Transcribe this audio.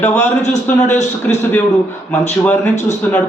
వారిని చూస్తున్నాడు యేసుక్రీస్తు దేవుడు, మంచివారిని చూస్తున్నాడు.